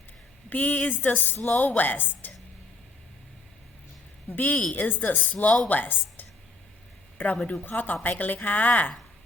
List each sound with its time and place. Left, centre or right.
0.5 s a woman's voice: left
4.4 s a woman's voice: left